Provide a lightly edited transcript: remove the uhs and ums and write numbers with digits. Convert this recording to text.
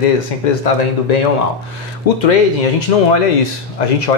Se a empresa estava indo bem ou mal. O trading, a gente não olha isso, a gente olha